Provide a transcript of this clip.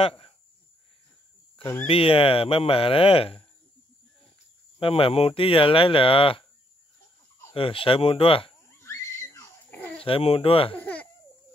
Cầm bia maj mam na, maj mam mus twb yog laib lawm os. Sawv mus dua, sawv mus dua.